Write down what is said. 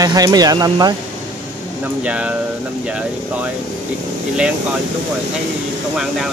Hay mấy giờ anh nói? 5 giờ, 5 giờ đi coi, đi lén coi, đúng rồi, thấy công an đang.